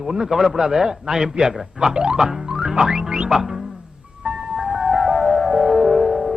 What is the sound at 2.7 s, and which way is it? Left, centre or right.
Speech, right.